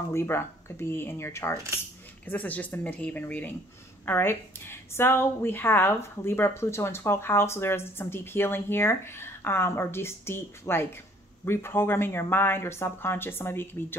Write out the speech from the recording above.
Libra could be in your charts, because this is just a Midheaven reading. All right. So we have Libra, Pluto in 12th house. So there's some deep healing here, or just deep, like, reprogramming your mind, your subconscious. Some of you could be